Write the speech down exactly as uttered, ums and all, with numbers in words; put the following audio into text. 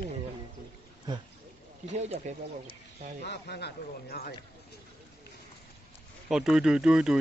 ဒီထဲကြဖဲပေါက်ပေါက် ငါဖမ်းတာတော်တော်များတယ် ဟောတွေးတွေးတွေးတွေး။